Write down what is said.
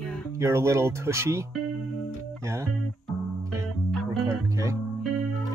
Your little tushy? Yeah? Okay, work hard, okay?